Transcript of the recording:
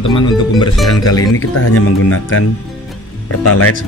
Teman, untuk pembersihan kali ini kita hanya menggunakan Pertalite.